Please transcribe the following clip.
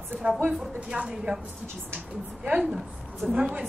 Цифровое фортепиано или акустическое? Принципиально? Цифровой.